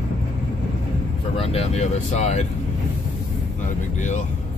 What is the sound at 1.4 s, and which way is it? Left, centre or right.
Speech, left.